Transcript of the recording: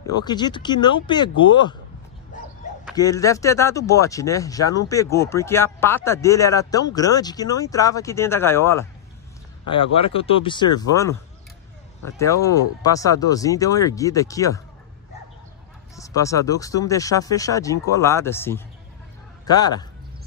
Eu acredito que não pegou, porque ele deve ter dado bote, né? Já não pegou, porque a pata dele era tão grande que não entrava aqui dentro da gaiola. Aí agora que eu tô observando, até o passadorzinho deu uma erguida aqui, ó. Esses passadores costumam deixar fechadinho, colado assim. Cara,